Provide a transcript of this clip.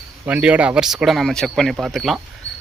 வண்டியோட ஹவர்ஸ் கூட நம்ம செக் பண்ணி பார்த்துக்கலாம்.